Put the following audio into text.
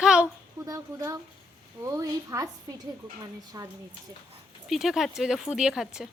খাও। ফুদাও ফুদাও। ও এই ফার্স্ট পিঠে মানে স্বাদ নিচ্ছে। পিঠে খাচ্ছে, ওই যে ফু দিয়ে খাচ্ছে।